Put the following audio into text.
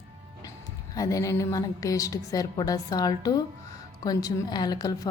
అదేనండి మనకు టేస్ట్కి సరిపడా సాల్టు, కొంచెం యాలకల.